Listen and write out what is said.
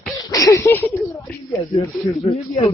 Kurwa, nie wierzę. Nie wierzę.